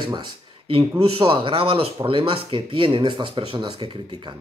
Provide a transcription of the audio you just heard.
Es más, incluso agrava los problemas que tienen estas personas que critican.